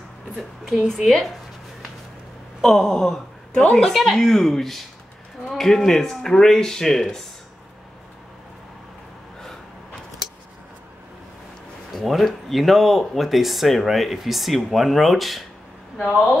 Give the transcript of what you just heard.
Can you see it? Oh, that thing's Don't look at it. Huge. Goodness gracious. What? You know what they say, right? If you see one roach, No.